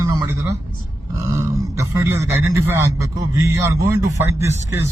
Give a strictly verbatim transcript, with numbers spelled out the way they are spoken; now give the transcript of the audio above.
ಮಾಡಿದಾರ. ಡೆಫಿನೆಟ್ಲಿ ಅದಕ್ಕೆ ಐಡೆಂಟಿಫೈ ಆಗಬೇಕು. We are going to fight this case.